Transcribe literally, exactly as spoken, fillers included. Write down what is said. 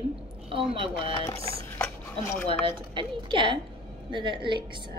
Oh my words. Oh my word. And you get the elixir.